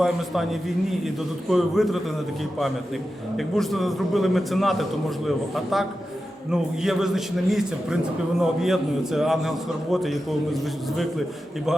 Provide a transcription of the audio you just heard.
В стані війни і додаткові витрати на такий пам'ятник. Якби ж це зробили меценати, то можливо. А так, ну, є визначене місце, в принципі, воно об'єднує. Це ангел скорботи, якого ми звикли і багато.